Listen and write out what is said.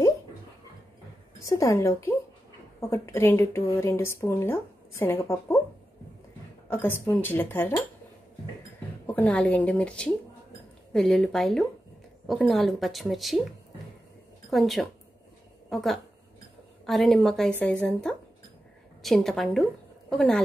So దానిలోకి ఒక రెండు స్పూన్ల శనగపప్పు, ఒక స్పూన్ జీలకర్ర, ఒక 4 ఎండుమిర్చి, వెల్లుల్లిపాయలు, ఒక 4 పచ్చిమిర్చి, కొంచెం ఒక అర నిమ్మకాయ సైజ్ అంతా చింతపండు, ఒక 4.